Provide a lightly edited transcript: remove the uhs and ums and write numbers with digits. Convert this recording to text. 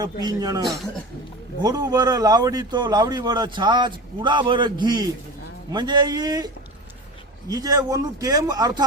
पिंजण, घोडू भर लावडी तो लावडी भर छाछ, कुडा भर घी। म्हणजे ई जे वनु केम अर्थ।